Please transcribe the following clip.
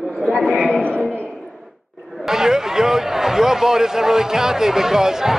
You have to change your name. Your vote isn't really counting because